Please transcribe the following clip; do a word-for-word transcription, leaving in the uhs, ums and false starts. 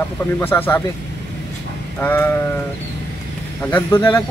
Po kami masasabi. Ah, hanggang doon na lang po.